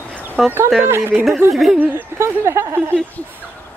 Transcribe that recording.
Oh, they're leaving, they're leaving. Come back.